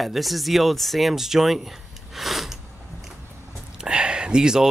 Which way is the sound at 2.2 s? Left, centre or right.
Centre.